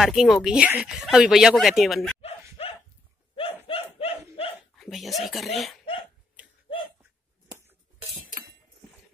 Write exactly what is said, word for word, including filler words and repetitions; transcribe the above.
Parking हो गई है। अभी भैया को कहती है वरना भैया सही कर रहे हैं।